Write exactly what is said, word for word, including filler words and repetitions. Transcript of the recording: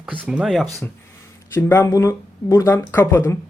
Kısmına yapsın. Şimdi ben bunu buradan kapadım.